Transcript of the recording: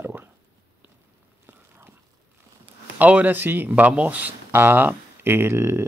Ahora sí, vamos a el